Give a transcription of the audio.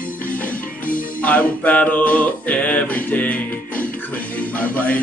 I will battle every day, claim my right.